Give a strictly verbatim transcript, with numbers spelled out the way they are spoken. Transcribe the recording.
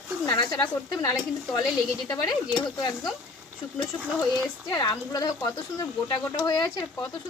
খুব নাড়াচাড়া করতে হবে, নাহলে কিন্তু তলে লেগে যেতে পারে, যেহেতু একদম শুকনো শুকনো হয়ে এসছে। আর আমগুলো দেখো কত সুন্দর গোটা গোটা হয়ে আছে আর কত সুন্দর।